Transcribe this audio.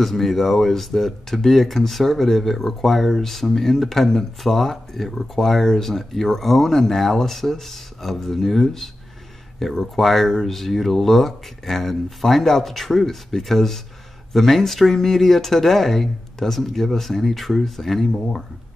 Me, though, is that to be a conservative, it requires some independent thought. It requires your own analysis of the news. It requires you to look and find out the truth, because the mainstream media today doesn't give us any truth anymore.